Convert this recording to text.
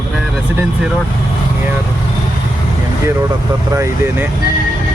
ಅಂದರೆ Residency Road near MG Road ಹತ್ತತ್ರ ಇದೇನೆ.